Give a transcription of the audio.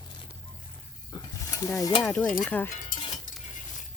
ได้หญ้าด้วยนะคะ